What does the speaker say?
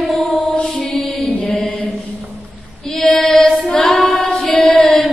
Musi nieść, jest na ziemi.